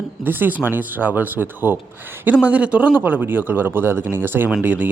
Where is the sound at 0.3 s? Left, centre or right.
Right.